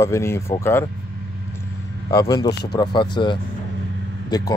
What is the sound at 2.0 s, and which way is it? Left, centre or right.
Speech, centre.